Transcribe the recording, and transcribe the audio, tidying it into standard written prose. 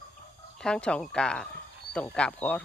ทางช่องกะต้องกราบขอ